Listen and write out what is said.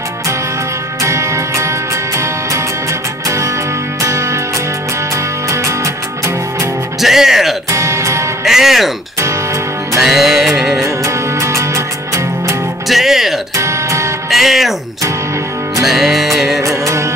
Dead End Man. Dead End Man.